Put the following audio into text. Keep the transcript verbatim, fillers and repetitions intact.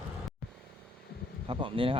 ครับผมนี่นะครับ